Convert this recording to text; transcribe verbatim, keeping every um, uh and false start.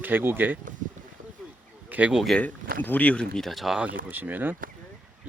계곡에 계곡에 물이 흐릅니다. 저기 보시면은.